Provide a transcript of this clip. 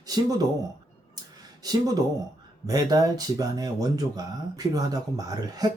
신부도 매달 집안의 원조가 필요하다고 말을.